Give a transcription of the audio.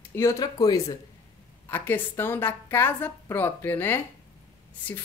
E outra coisa, a questão da casa própria, né? Se